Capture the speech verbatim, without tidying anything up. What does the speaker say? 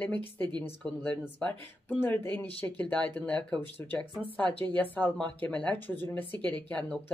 İstediğiniz konularınız var. Bunları da en iyi şekilde aydınlığa kavuşturacaksınız. Sadece yasal mahkemeler çözülmesi gereken nokta.